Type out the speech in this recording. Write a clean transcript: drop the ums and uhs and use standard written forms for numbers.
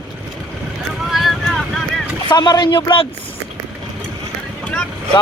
Samareño Vlogs.